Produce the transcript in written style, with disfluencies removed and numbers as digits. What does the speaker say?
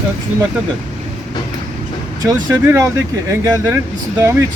Açılmaktadır. Çalışabilir haldeki engellerin istihdamı için.